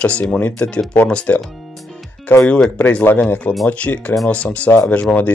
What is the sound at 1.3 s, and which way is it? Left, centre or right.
Speech, left.